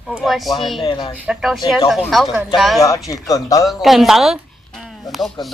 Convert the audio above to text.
Ua si, rau siab kawm ntaub kawm ntawv. Kawm ntawv. Kawm ntawv.